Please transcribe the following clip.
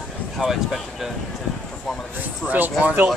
how I expected to perform on the green. Phil.